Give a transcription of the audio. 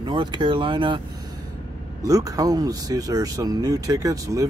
North Carolina. Luke Combs, these are some new tickets. Live.